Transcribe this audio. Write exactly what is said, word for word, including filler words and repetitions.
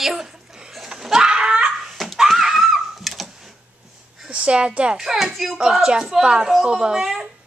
You. The sad death Curse you, of Jeff Bob Hobo. Man.